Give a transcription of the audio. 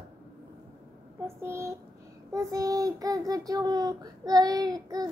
Kasih ke.